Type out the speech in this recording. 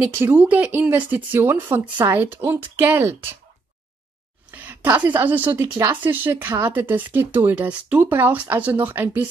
Kluge Investition von Zeit und Geld. Das ist also so die klassische Karte des Geduldes. Du brauchst also noch ein bisschen.